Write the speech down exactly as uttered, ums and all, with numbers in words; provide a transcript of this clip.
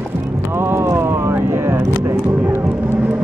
Oh, yes, thank you.